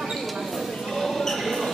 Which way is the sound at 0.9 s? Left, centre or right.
Centre.